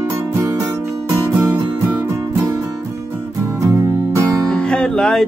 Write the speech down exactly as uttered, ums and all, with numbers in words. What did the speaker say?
Headlight.